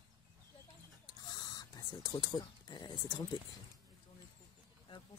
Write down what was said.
Ah, c'est trop, trop. C'est trompé.